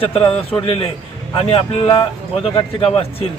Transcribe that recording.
70,000 सोडलेले आणि आपल्याला गोदाकाठचे गावं असतील.